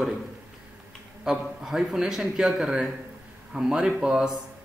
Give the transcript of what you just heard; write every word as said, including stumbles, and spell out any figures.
अब हाइफनेशन क्या कर रहा है हमारे पास?